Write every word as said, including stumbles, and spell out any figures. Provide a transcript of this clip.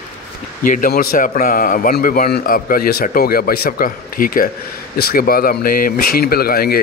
ये डंबल्स है अपना one by one आपका ये सेट हो गया बाइसेप का, ठीक है। इसके बाद हमने मशीन पे लगाएंगे।